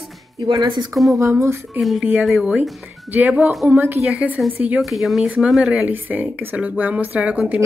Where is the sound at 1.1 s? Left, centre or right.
Right.